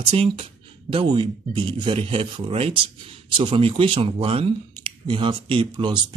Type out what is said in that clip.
I think that will be very helpful, right? So from equation 1, we have a plus